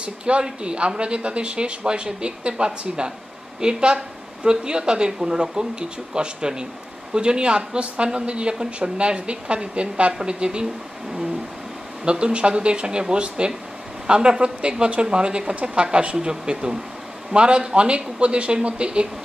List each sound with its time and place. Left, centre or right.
0.0 s speech: right
12.0 s a woman's voice: right